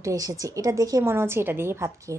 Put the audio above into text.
উঠে এসেছে। এটা দেখে মনে হচ্ছে এটা দিয়ে ভাত খেয়ে।